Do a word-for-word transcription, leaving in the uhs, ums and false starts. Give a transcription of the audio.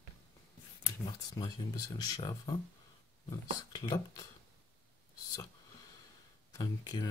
Ich mache das mal hier ein bisschen schärfer, wenn es klappt. So, dann gehen wir